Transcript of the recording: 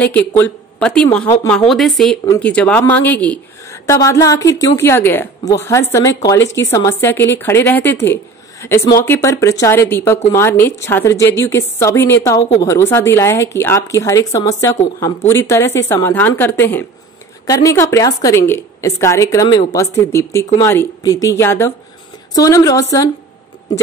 के कुलपति महोदय से उनकी जवाब मांगेगी। तबादला आखिर क्यों किया गया? वो हर समय कॉलेज की समस्या के लिए खड़े रहते थे। इस मौके पर प्राचार्य दीपक कुमार ने छात्र जेडीयू के सभी नेताओं को भरोसा दिलाया है कि आपकी हर एक समस्या को हम पूरी तरह से समाधान करते हैं, करने का प्रयास करेंगे। इस कार्यक्रम में उपस्थित दीप्ति कुमारी, प्रीति यादव, सोनम रोशन।